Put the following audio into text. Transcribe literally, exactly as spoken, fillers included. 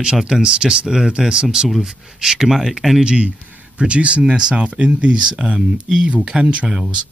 Which I've done suggests that there's some sort of schematic energy producing themselves in these um, evil chemtrails.